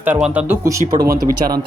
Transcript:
ಇರುವಂತದ್ದು ಖುಷಿ ಪಡುವಂತ ವಿಚಾರ ಅಂತ.